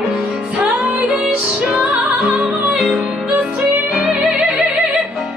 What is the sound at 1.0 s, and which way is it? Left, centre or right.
Music, centre.